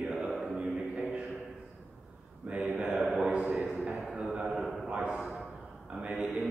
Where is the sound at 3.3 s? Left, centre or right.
Centre.